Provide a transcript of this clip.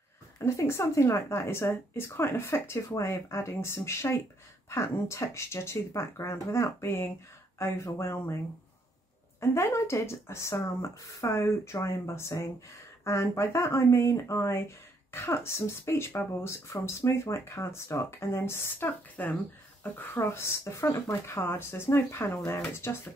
And I think something like that is quite an effective way of adding some shape, pattern, texture to the background without being overwhelming. And then I did some faux dry embossing, and by that I mean I cut some speech bubbles from smooth white cardstock and then stuck them across the front of my card. So there's no panel there, it's just the